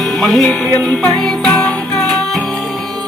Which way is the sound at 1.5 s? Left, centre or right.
Left.